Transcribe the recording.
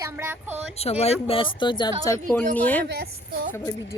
আমরা এখন সবাই ব্যস্ত যার যার ফোন নিয়ে, ব্যস্ত। সবাই ভিডিও।